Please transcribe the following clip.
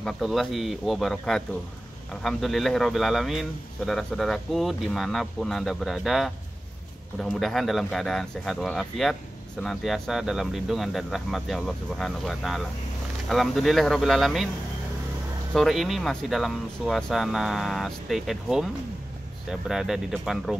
Warahmatullahi wabarakatuh. Alhamdulillahirabbil alamin. Saudara-saudaraku dimanapun Anda berada, mudah-mudahan dalam keadaan sehat walafiat, senantiasa dalam lindungan dan rahmatnya Allah Subhanahu wa taala. Alhamdulillahirabbil alamin. Sore ini masih dalam suasana stay at home. Saya berada di depan rumah.